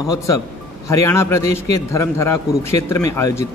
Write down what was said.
महोत्सव हरियाणा प्रदेश के धर्मधरा कुरुक्षेत्र में आयोजित।